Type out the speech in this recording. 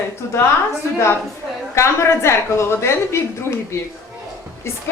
Туди, сюди. Камера, дзеркало. Один бік, другий бік. І